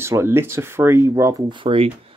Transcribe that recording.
It's like litter free, rubble free.